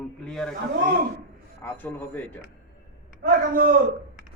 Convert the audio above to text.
Clear একটা print. আঁচল হবে এটা।